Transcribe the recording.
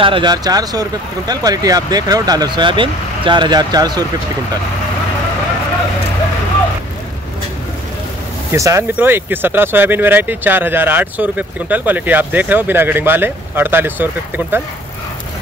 4400 रुपये प्रति quintal. Quality आप देख रहे हो डॉलर सोयाबीन 4400 रुपये प्रति क्विंटल। किसान मित्रों 2117 सोयाबीन वैरायटी 4800 रुपये प्रति क्विंटल। क्वालिटी आप देख रहे हो बिना ग्रेडिंग वाले 4800 रुपये प्रति क्विंटल।